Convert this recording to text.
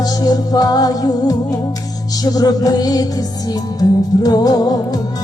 Черпаю, щоб робити всім добро.